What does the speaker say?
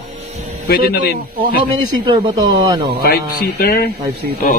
Pwede na rin. Oh, how many seater ba to, ano? 5-seater. 5-seater. Oo.